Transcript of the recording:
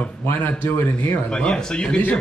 Why not do it in here? I love it. So you could hear